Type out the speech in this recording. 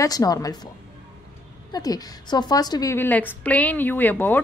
Normal form. Okay, so first we will explain you about